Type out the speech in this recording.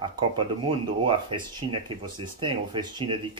A Copa do Mundo ou a festinha que vocês têm, ou festinha de